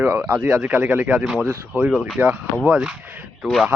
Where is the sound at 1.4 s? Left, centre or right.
Right.